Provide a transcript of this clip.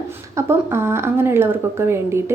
അപ്പം അങ്ങനെയുള്ളവർക്കൊക്കെ വേണ്ടിയിട്ട്.